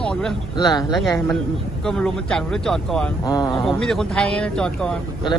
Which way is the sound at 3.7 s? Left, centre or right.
Centre.